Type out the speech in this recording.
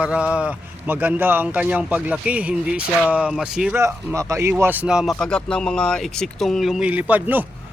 Para maganda ang kanyang paglaki, hindi siya masira, makaiwas na makagat ng mga insektong lumilipad, no.